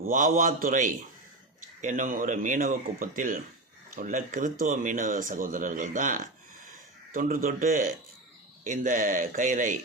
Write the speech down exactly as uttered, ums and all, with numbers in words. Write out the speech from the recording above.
வாவாத்துறை என்னும் ஒரு மீனவ குப்பத்தில் உள்ள கிறித்துவ மீனவ சகோதரர்கள் தான் தொன்று தொட்டு இந்த கயிறை.